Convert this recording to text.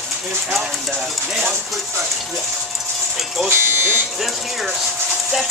And then One quick second. It goes this here.